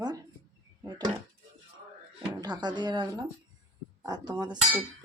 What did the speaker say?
এটা ঢাকা দিয়ে রাখলাম। আর তোমাদের সাথে।